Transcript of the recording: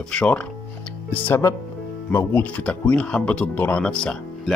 فشار؟ السبب موجود في تكوين حبة الذرة نفسها.